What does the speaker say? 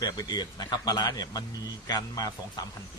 แบบอื่นๆนะครับปลาร้าเนี่ยมันมีกันมา2-3 พันปี